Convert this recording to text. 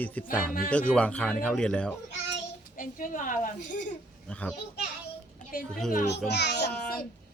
13นี้ก็คือวางคารที่เขาเรียนแล้ว เป็นชุดรอว่ะ นะครับ เป็น ก็คือต้อง 30